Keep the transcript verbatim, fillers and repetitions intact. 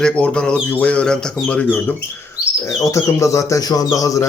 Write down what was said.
Direkt oradan alıp yuvayı öğren takımları gördüm. E, o takım da zaten şu anda hazır.